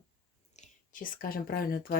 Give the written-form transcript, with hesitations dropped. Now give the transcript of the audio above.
Чи, скажімо правильно, два.